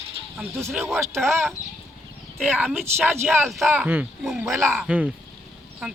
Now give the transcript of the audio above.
आणि दुसरी गोष्ट, ते अमित शहा जे आलता मुंबईला. आणि.